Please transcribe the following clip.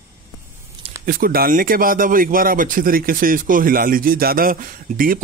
इसको डालने के बाद अब एक बार आप अच्छी तरीके से इसको हिला लीजिए, ज़्यादा डीप।